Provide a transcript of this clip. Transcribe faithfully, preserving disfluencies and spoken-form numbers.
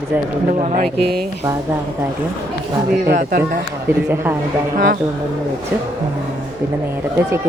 പോണ വഴിക്ക് അപ്പോൾ അതാണ് കാര്യം. അപ്പോൾ അതൊക്കെ എടുത്ത് തിരിച്ച് ഹാൻഡ് ബാഗിനകത്ത് കൊണ്ടുവന്ന് വെച്ച്. പിന്നെ നേരത്തെ ചെക്ക്.